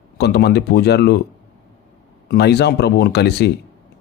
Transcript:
కొంతమంది పూజారులు నైజాం ప్రభువును కలిసి.